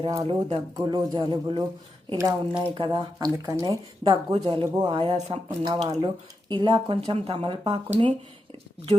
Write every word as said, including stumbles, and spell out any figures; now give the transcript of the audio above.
జ్వరాలు, దగ్గులు, జలుబులు ఇలా ఉన్నాయి కదా. అందుకనే దగ్గు, జలుబు, ఆయాసం ఉన్నవాళ్ళు ఇలా కొంచెం తమలపాకుని జ్యూస్.